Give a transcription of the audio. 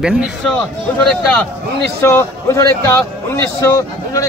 1900, 1900 টাকা, 1900, 1900 টাকা, 1900, 1900।